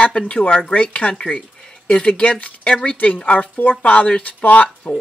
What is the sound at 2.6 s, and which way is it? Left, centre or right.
Speech, left.